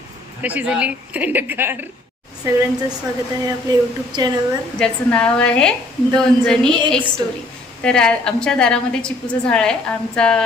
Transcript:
कशी झाली थंडगार? सगळ्यांचं स्वागत आहे आपल्या यूट्यूब चॅनलवर, ज्याचं नाव आहे दोन जणी एक स्टोरी. तर आमच्या दारामध्ये चिकूचं झाड आहे आमचा.